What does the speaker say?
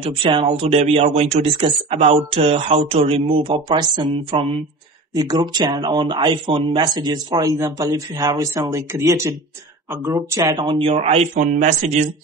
YouTube channel. Today we are going to discuss about how to remove a person from the group chat on iPhone messages. For example, if you have recently created a group chat on your iPhone messages.